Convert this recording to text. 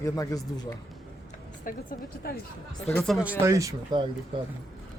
Jednak jest duża. Z tego, co wyczytaliśmy. Z tego, co wyczytaliśmy, tak, dokładnie.